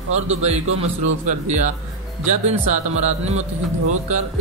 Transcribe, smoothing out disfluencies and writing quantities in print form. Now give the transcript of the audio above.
और दुबई को मसरूफ़ कर दिया। जब इन 7 अमारात ने मुत्तहिद होकर।